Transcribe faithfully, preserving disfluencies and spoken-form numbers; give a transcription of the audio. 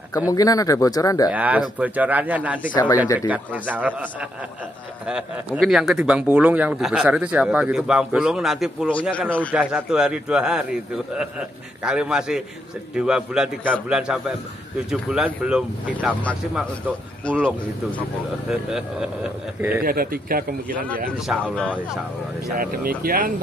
Kemungkinan ada bocoran enggak? Ya, bocorannya nanti kalau udah Siapa yang jadi? Dekat, insya Allah. Mungkin yang ketimbang pulung yang lebih besar itu siapa gitu? Ketimbang pulung nanti pulungnya kan udah satu hari dua hari itu. Kali masih dua bulan, tiga bulan sampai tujuh bulan belum kita maksimal untuk pulung itu gitu loh. Jadi ada tiga kemungkinan ya. Insya Allah, insya Allah, insya Ya Allah. Demikian.